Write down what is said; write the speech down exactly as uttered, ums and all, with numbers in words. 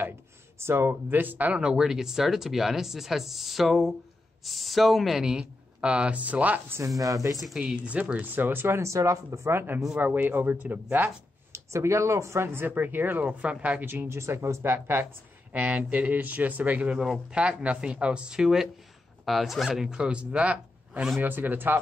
So this, I don't know where to get started, to be honest. This has so, so many uh, slots and uh, basically zippers. So let's go ahead and start off with the front and move our way over to the back. So we got a little front zipper here, a little front packaging, just like most backpacks. And it is just a regular little pack, nothing else to it. Uh, let's go ahead and close that. And then we also got a top.